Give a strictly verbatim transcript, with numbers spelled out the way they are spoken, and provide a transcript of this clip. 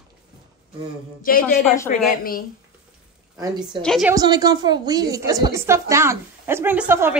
Mm-hmm. J J didn't forget me. Andy said J J was only gone for a week. Let's put the stuff down. Let's bring the stuff over.